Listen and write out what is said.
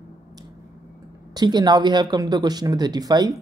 ठीक है, now we have come to the question number 35।